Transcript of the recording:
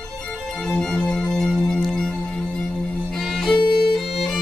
(no speech)